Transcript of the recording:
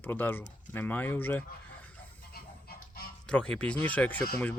Продажу не маю вже. Трохи пізніше, якщо комусь.